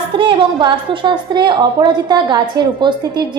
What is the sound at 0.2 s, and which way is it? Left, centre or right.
A woman's voice, right.